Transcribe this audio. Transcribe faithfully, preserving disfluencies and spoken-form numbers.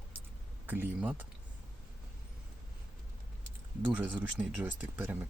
Клімат. Дуже зручний джойстик перемикання.